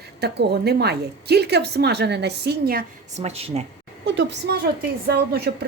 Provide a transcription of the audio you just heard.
Такого немає. Тільки обсмажене насіння смачне. Буду обсмажувати заодно, щоб.